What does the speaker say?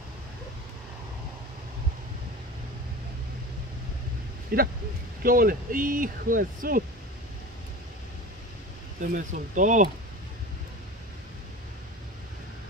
Mira, qué ole. Hijo de su. Se me soltó.